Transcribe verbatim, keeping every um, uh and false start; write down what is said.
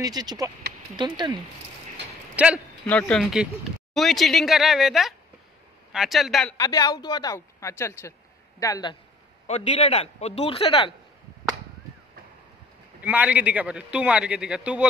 नीचे छुपा, don't नहीं। चल नौटंकी, तू ही चीटिंग कर रहा है वेदा। हाँ चल डाल, अभी आउट हुआ तो आउट। हाँ चल चल डाल डाल, और धीरे डाल और दूर से डाल। मार के दिखा पहले, तू मार के दिखा, तू बोल।